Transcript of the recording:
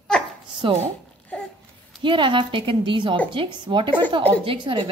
So here I have taken these objects. Whatever the objects are